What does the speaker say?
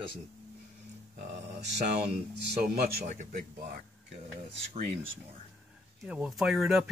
Doesn't sound so much like a big block. Screams more. Yeah, we'll fire it up.